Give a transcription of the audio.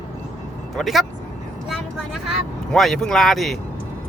สวัสดีครับ ลาไปก่อนนะครับ ว่าอย่าเพิ่งลาดิ